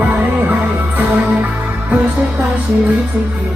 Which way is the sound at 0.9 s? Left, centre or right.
Right.